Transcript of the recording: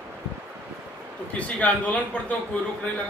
तो किसी का आंदोलन पर तो कोई रोक नहीं लगा।